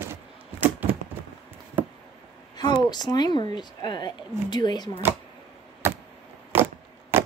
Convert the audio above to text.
How slimers do ASMR.